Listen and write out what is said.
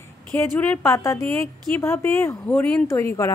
খেজুরের পাতা দিয়ে কিভাবে হরিণ তৈরি করা।